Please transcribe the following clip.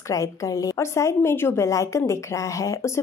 Subscribe कर लें और साइड में जो बेल आइकन दिख रहा है उसे।